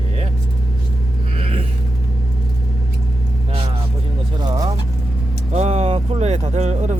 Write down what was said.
자, 보시는 것처럼 쿨러에 다들 얼음.